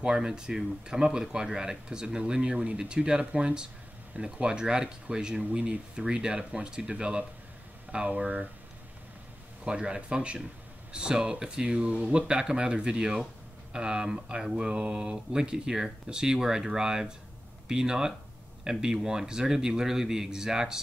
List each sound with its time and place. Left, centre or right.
0.0 s speech: centre
9.7 s speech: right